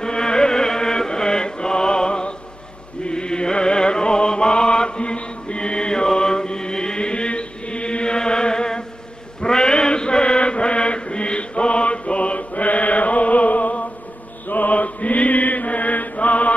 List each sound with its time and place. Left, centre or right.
0.0 s chant: left
3.1 s music: left
9.4 s chant: left
14.5 s chant: left